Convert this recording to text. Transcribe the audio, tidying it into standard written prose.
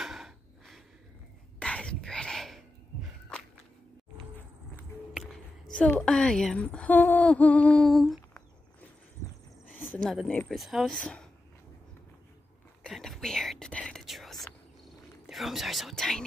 That is pretty. So I am home. It's another neighbor's house. Kind of weird, to tell you the truth. The rooms are so tiny.